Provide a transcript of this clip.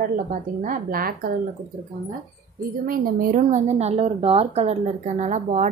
பார்டரில் பார்த்தீங்கன்னா பிளாக் கலரில் கொடுத்துருக்காங்க. இதுவுமே இந்த மெரூன் வந்து நல்ல ஒரு டார்க் கலரில் இருக்கறனால பார்டர்.